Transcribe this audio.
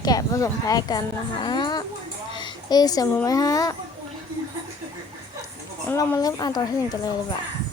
แกะผสมแพะกันนะฮะ ได้ยินเสียงผมไหมฮะ งั้นเรามาเริ่มอ่านตอนที่หนึ่งกันเลยดีกว่า